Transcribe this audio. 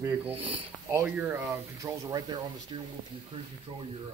Vehicle. All your controls are right there on the steering wheel for your cruise control, your